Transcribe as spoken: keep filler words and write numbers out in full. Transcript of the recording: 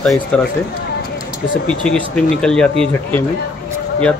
है इस तरह से, जैसे पीछे की स्प्रिंग निकल जाती है झटके में, या।